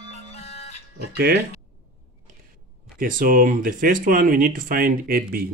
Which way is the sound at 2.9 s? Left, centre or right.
Right.